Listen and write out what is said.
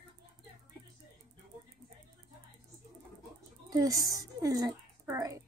This isn't right.